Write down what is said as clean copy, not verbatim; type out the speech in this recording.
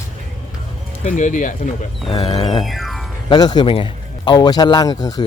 เพื่อนเยอะดีอะสนุกอะ อ่า แล้วก็คือเป็นไง เอาเวอร์ชันล่างกลางคืน